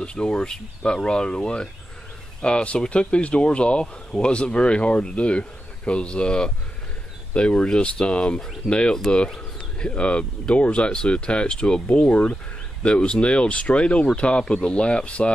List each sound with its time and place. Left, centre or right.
0.0 s speech: centre